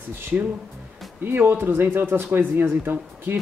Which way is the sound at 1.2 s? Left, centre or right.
Right.